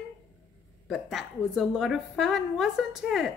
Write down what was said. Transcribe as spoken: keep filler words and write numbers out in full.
But that was a lot of fun, wasn't it?